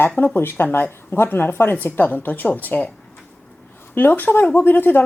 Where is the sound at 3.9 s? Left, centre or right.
Left.